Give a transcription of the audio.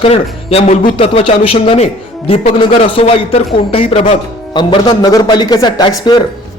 या मूलभूत तत्वाच्या अनुषंगाने दीपकनगर असो वा इतर कोणताही प्रभाग, अंबरनाथ नगरपालिकेचा टॅक्स पेयर.